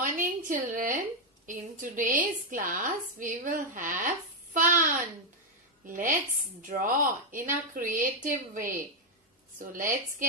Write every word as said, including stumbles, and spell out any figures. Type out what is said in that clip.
Morning, children. In today's class, we will have fun. Let's draw in a creative way. So let's get